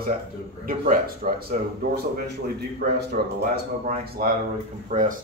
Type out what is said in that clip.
That? Depressed. Depressed, right? So dorsal ventrally depressed are the elasmobranchs, laterally compressed